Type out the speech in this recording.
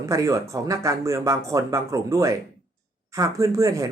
ประโยชน์ของนักการเมืองบางคนบางกลุ่มด้วย หากเพื่อนๆเห็น